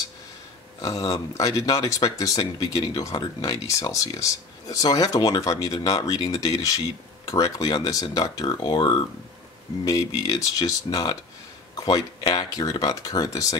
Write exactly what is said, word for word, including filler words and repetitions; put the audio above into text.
Um, I did not expect this thing to be getting to a hundred ninety Celsius. So I have to wonder if I'm either not reading the data sheet correctly on this inductor, or maybe it's just not quite accurate about the current this thing.